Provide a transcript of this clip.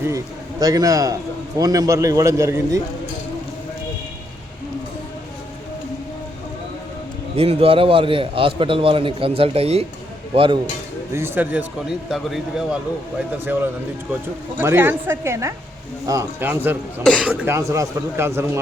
తగిన ఫోన్ నెంబర్లు ఇవ్వడం జరిగింది. దీని ద్వారా వారిని హాస్పిటల్ వాళ్ళని కన్సల్ట్ అయ్యి వారు రిజిస్టర్ చేసుకొని తగు రీతిగా వాళ్ళు వైద్య సేవలు అందించుకోవచ్చు. మరియు క్యాన్సర్కేనా? Cancer hospital, cancer.